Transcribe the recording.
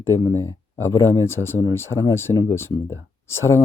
때문에 아브라함의 자손을 사랑하시는 것입니다.